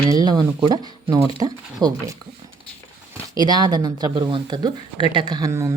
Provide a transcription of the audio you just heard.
ಎಲ್ಲವನ್ನು ಕೂಡ ನೋಡ್ತಾ ಹೋಗಬೇಕು. ಇದಾದ ನಂತರ ಬರುವಂಥದ್ದು ಘಟಕ 11.